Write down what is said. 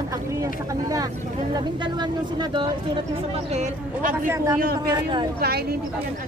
Agree yan sa kanila. Yung 12 ng senador, isulat niyo sa papel, agree po yun. Pero yung mobile, hindi po yan.